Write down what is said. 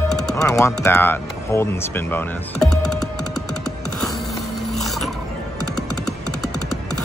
Oh, I want that Holden spin bonus.